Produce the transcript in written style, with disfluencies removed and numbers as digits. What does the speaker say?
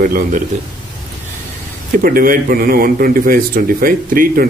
வந்துடுது. இப்போ டிவைட் பண்ணணும். 125 is 25, 320.